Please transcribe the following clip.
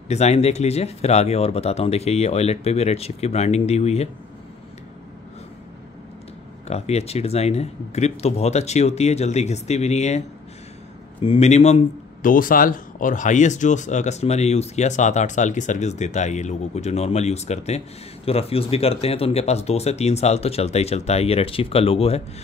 Design देख लीजिए, फिर आगे और बताता हूँ। देखिए ये ऑयलेट पे भी रेड चीफ की ब्रांडिंग दी हुई है, काफ़ी अच्छी डिज़ाइन है। ग्रिप तो बहुत अच्छी होती है, जल्दी घिसती भी नहीं है। मिनिमम 2 साल और हाईएस्ट जो कस्टमर ने यूज़ किया 7-8 साल की सर्विस देता है ये लोगों को जो नॉर्मल यूज़ करते हैं। जो रफ यूज़ भी करते हैं तो उनके पास 2 से 3 साल तो चलता ही चलता है। ये रेड चीफ का लोगो है।